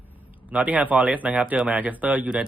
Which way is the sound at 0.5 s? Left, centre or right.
Right.